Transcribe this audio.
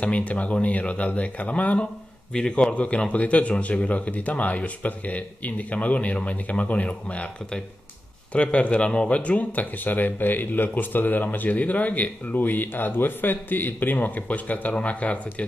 Direttamente Mago Nero dal deck alla mano. Vi ricordo che non potete aggiungervi l'occhio di Tamiyo perché indica Mago Nero, ma indica Mago Nero come archetype. 3 per della nuova aggiunta, che sarebbe il custode della magia dei draghi. Lui ha due effetti: il primo che puoi scartare una carta e ti